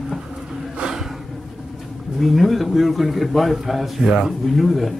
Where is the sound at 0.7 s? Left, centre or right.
Centre.